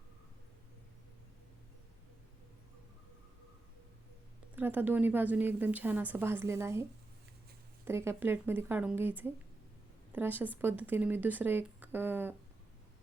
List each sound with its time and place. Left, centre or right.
4.5 s speech: centre
7.9 s speech: centre